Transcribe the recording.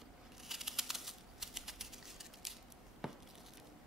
(no speech)